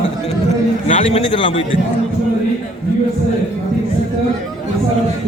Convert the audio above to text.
நாளைக்கு மணி தரலாம் போயிட்டு. USA Cutting Center.